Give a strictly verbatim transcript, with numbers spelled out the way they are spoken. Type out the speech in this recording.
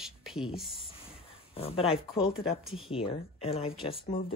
Piece, uh, but I've quilted up to here, and I've just moved